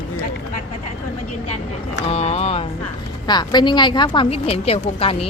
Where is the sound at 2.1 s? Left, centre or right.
Left.